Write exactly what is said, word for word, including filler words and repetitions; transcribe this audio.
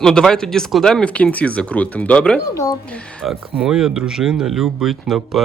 Ну, давай тоді складемо і в кінці закрутимо, добре? Ну, добре. Так, моя дружина любить, напевно.